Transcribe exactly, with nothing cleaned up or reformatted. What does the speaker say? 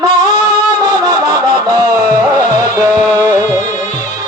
না না না না না।